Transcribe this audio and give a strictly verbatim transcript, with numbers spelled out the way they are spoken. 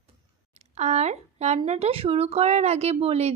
আর রান্নাটা শুরু করার আগে বলে।